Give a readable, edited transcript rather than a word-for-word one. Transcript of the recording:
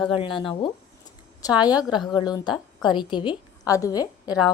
ಗ್ರಹಗಳನ್ನ ನಾವು ಛಾಯಾಗ್ರಹಗಳು ಅಂತ ಕರಿತೀವಿ. ಅದುವೇ ರಾಹು.